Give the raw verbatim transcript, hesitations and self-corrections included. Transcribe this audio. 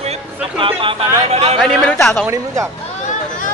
ไอ้นี่ไม่รู้จักสองคนนี้ไม่รู้จัก